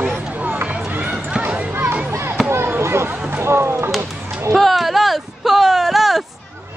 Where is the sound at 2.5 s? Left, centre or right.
Right.